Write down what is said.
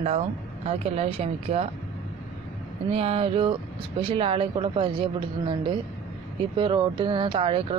ഉണ്ടാവും, അതൊക്കെ എല്ലാവരും ക്ഷമിക്കുക. ഇന്ന് ഞാനൊരു സ്പെഷ്യൽ ആളെ കൂടെ പരിചയപ്പെടുത്തുന്നുണ്ട്. ഇപ്പോൾ റോട്ടിൽ നിന്ന് താഴേക്കുള്ള.